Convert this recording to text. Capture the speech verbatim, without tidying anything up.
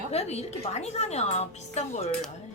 그래도 이렇게 많이 사냐, 비싼 걸. 아이.